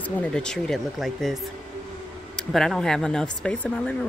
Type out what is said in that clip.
Just wanted a tree that looked like this, but I don't have enough space in my living